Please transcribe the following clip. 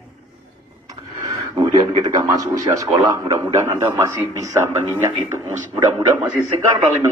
Kemudian ketika masuk usia sekolah, mudah-mudahan Anda masih bisa mengingat itu. Mudah-mudahan masih segar dalam.